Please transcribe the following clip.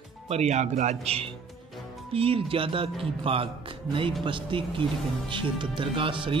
प्रयागराज पीरजादा की बाग नई बस्ती कीडगंज क्षेत्र दरगाह शरीफ।